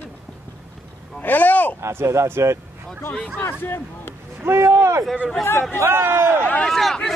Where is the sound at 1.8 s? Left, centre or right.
Right.